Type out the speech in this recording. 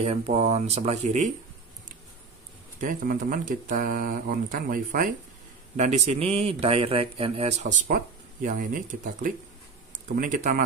Handphone sebelah kiri. Oke, teman-teman, kita on kan WiFi. Dan di sini Direct NS Hotspot yang ini kita klik. Kemudian kita